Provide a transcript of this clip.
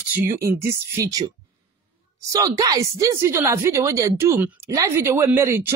To you in this video. So guys, this video na video wey they do, live video wey Mary.